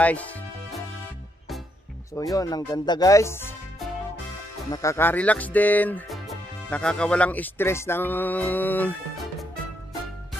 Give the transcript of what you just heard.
Guys. So yun, ang ganda guys. Nakaka-relax din. Nakakawalang stress ng.